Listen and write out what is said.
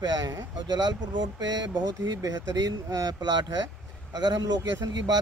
पे आए हैं और जलालपुर रोड पे बहुत ही बेहतरीन प्लाट है। अगर हम लोकेशन की बात